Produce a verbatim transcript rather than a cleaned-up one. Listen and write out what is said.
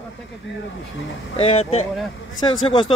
Até que admira a bichinha. É, até... Boa, né? Você, você gostou?